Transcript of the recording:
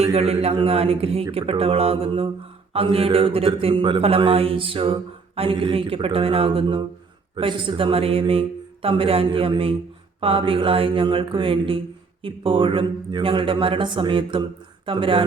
സ്ത്രീകളിൽ അങ്ങ് അനുഗ്രഹിക്കപ്പെട്ടവളാകുന്നു. അങ്ങയുടെ ഉദരത്തിൻ ഫലമായി ഈശോ അനുഗ്രഹിക്കപ്പെട്ടവനാകുന്നു. പരിശുദ്ധ മറിയമേ, തമ്പുരാന്റെ അമ്മേ, പാപികളായ ഞങ്ങൾക്ക് വേണ്ടി ഇപ്പോഴും ഞങ്ങളുടെ മരണസമയത്തും തമ്പുരാൻ.